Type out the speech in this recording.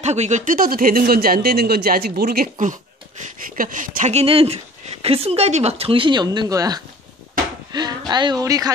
하고 이걸 뜯어도 되는 건지 안 되는 건지 아직 모르겠고. 그러니까 자기는 그 순간이 막 정신이 없는 거야. 아유, 우리.